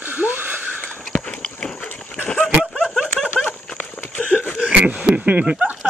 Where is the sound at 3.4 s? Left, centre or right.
Centre.